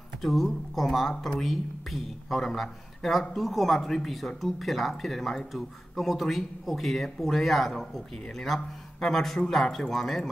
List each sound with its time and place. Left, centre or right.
0.2 s speech: centre